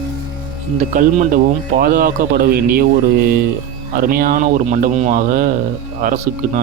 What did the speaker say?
இந்த கல் மண்டபம் பாதுகாக்கப்பட வேண்டிய ஒரு அருமையான ஒரு மண்டபமாக அரசுக்கு நான்.